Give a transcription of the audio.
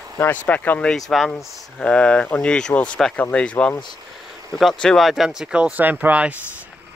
Nice spec on these vans, unusual spec on these ones. We've got two identical, same price.